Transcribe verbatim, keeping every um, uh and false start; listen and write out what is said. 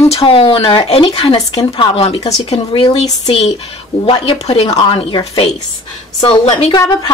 Tone or any kind of skin problem, because you can really see what you're putting on your face. So let me grab a